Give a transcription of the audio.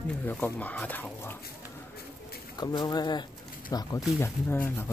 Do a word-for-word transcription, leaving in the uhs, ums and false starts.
呢度有個碼頭啊，咁樣咧，嗱，嗰啲人咧，嗱。